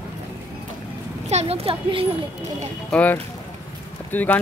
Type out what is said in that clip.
सब लोग चॉकलेट लेके गए। और अब तो दुकान।